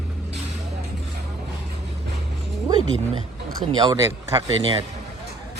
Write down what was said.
โอ้ยดินไหมมันขึ้นเหนียวเด็กคักเลยเนี่ย